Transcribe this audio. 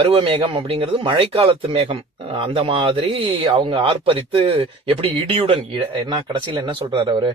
பருவ மேகம் அப்படிங்கிறது மழைக்காலத்து மேகம். அந்த மாதிரி அவங்க ஆர்ப்பரித்து எப்படி இடியுடன், என்ன கடைசியில என்ன சொல்றாரு அவரு?